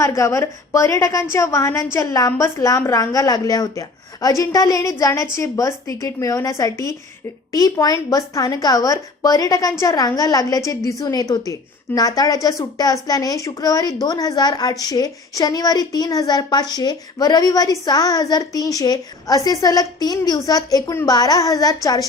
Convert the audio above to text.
मार्गावर पर्यटकांच्या वाहनांच्या लांबच लांब रांगा लागल्या होत्या. अजिंठा लेणीत जाण्याचे बस तिकीट मिळवण्यासाठी टी पॉईंट बस स्थानकावर पर्यटकांच्या रांगा लागल्याचे दिसून येत होते. नाताळाच्या सुट्ट्या असल्याने शुक्रवारी 2800, शनिवारी 3500 व रविवारी 6300 असे सलग 3 दिवसात एकूण 12,400.